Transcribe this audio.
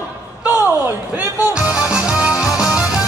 Die, people!